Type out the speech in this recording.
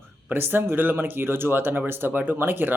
ప్రస్తుతం వీడియోలో మనకి ఈ రోజు వాతావరణ పరిస్థితితో పాటు మనకి.